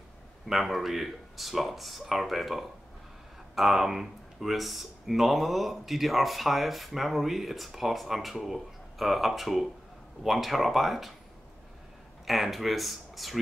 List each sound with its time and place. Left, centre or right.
0.5 s speech: centre
12.3 s speech: centre